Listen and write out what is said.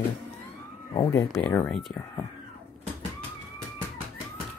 Oh, that's better right there, huh?